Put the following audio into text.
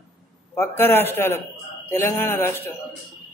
పక్క రాష్ట్రాలకు, తెలంగాణ రాష్ట్రం.